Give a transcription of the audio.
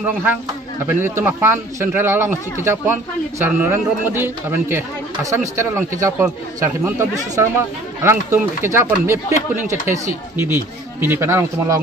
Ronghang, lapen ilitum aphan Central along si kejapon Sir Narendra Modi, lapen ke Assam State along kejapon Sir Himanta Biswa Sarma, alangtum kejapon mepik pu ning chethesi neli pini pen alangtum along.